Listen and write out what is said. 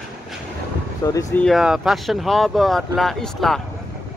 So this is the Fashion Harbor at La Isla.